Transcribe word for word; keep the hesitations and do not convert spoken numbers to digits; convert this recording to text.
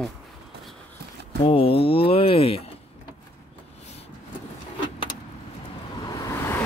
Holy.